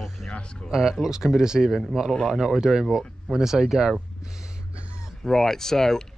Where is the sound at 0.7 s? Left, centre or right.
Centre.